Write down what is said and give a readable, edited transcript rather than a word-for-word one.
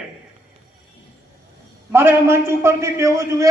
મારે આ મંચ ઉપરથી કહેવું જોઈએ.